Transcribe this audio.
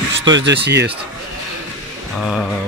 Что здесь есть?